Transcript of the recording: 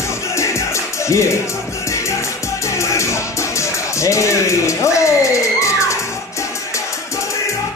Yeah. Hey, oh.